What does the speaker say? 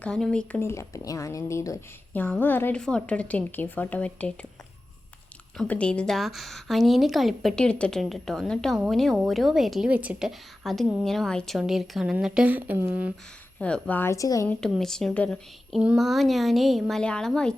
എടുക്കാനും വയ്ക്കണില്ല. അപ്പം ഞാൻ എന്ത് ചെയ്തു, ഞാൻ വേറൊരു ഫോട്ടോ എടുത്തു. എനിക്ക് ഈ ഫോട്ടോ പറ്റിയിട്ടു. അപ്പോൾ ഇതാ അനിയന് കളിപ്പെട്ടി എടുത്തിട്ടുണ്ട് കേട്ടോ. എന്നിട്ട് ഓനെ ഓരോ വിരൽ വെച്ചിട്ട് അതിങ്ങനെ വായിച്ചുകൊണ്ടിരിക്കുകയാണ്. എന്നിട്ട് വായിച്ച് കഴിഞ്ഞിട്ട് ഉമ്മച്ചിനോട് പറഞ്ഞു, ഇമ്മാ ഞാനേ മലയാളം.